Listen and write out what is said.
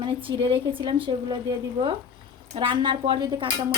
মানে চিড়ে রেখেছিলাম সেগুলো দিয়ে দিব। রান্নার পর যদি কাঁচামরিচ।